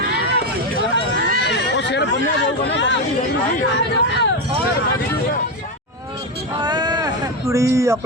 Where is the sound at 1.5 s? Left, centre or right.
Left.